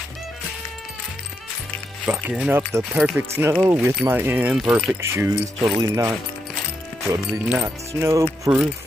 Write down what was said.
Fucking up the perfect snow with my imperfect shoes. Totally not snowproof.